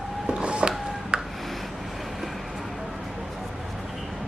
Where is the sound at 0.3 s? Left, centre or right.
Right.